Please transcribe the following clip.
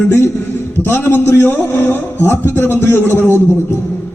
വേണ്ടി പ്രധാനമന്ത്രിയോ ആഭ്യന്തരമന്ത്രിയോ ഇവിടെ വരണമെന്ന് പറഞ്ഞു.